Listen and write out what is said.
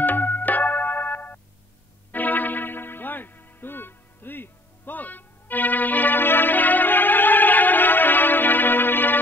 1, 2, 3, 4.